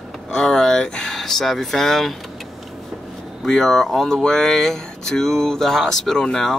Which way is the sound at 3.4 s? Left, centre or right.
Centre.